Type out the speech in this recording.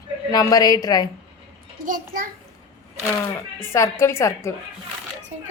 Number 8 రాయి. ఇది ఎట్లా? Circle circle.